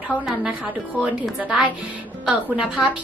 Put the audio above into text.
เท่านั้นนะคะ ทุกคนถึงจะได้คุณภาพ